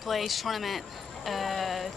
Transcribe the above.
Play each tournament